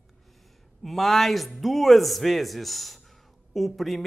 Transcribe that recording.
Mais duas vezes o primeiro.